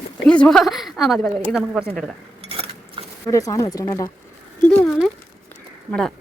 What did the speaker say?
ആ, മതി മതി മതി. ഇത് നമുക്ക് കുറച്ച് എടുക്കാം. ഇവിടെ ഒരു സാധനം വെച്ചിട്ടുണ്ട് കേട്ടോ. എന്തുവാണ്? നമ്മുടെ.